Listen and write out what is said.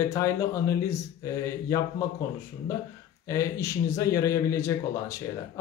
Detaylı analiz yapma konusunda işinize yarayabilecek olan şeyler.